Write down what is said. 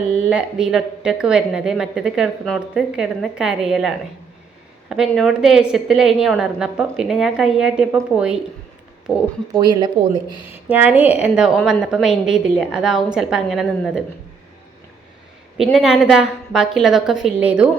നല്ല ഇതിലൊറ്റക്ക് വരുന്നത്. മറ്റേത് കിടക്കണോടത്ത് കിടന്ന് കരയലാണ്. അപ്പോൾ എന്നോട് ദേഷ്യത്തിലായിനി ഉണർന്നപ്പോൾ പിന്നെ ഞാൻ കയ്യാട്ടിയപ്പോൾ പോയിയല്ല പോന്ന്. ഞാൻ എന്താ ഓൻ വന്നപ്പോൾ മൈൻഡ് ചെയ്തില്ല, അതാവും ചിലപ്പോൾ അങ്ങനെ നിന്നത്. പിന്നെ ഞാനിതാ ബാക്കിയുള്ളതൊക്കെ ഫില്ല് ചെയ്തു.